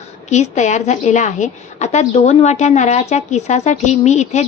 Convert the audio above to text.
किस तयार झालेला आहे. आता 2 वाट्या नारळाच्या किसासाठी मी इथे